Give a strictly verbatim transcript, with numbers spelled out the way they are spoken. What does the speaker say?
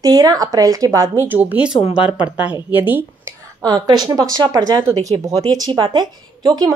तेरह अप्रैल के बाद में जो भी सोमवार पड़ता है, यदि कृष्ण पक्ष का पड़ जाए तो देखिए बहुत ही अच्छी बात है, क्योंकि।